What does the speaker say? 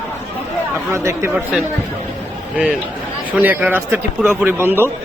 আপনারা দেখতে পাচ্ছেন শনি একটা রাস্তাটি পুরোপুরি বন্ধ।